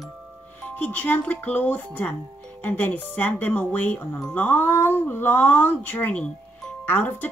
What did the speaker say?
He gently clothed them, and then he sent them away on a long, long journey out of the